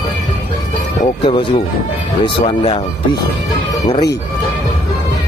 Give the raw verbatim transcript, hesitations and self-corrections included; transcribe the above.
Oke bosku, Riswanda, bih, ngeri.